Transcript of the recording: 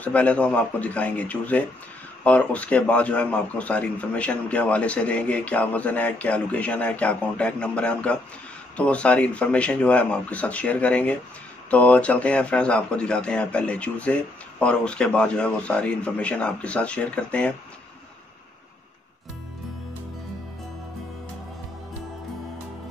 सबसे पहले तो हम आपको दिखाएंगे चूज़े और उसके बाद जो है हम आपको सारी इन्फॉर्मेशन उनके हवाले से देंगे, क्या वज़न है, क्या लोकेशन है, क्या कॉन्टैक्ट नंबर है उनका, तो वो सारी इन्फॉर्मेशन जो है हम आपके साथ शेयर करेंगे। तो चलते हैं फ्रेंड्स, आपको दिखाते हैं पहले चूज़े और उसके बाद जो है वो सारी इन्फॉर्मेशन आपके साथ शेयर करते हैं।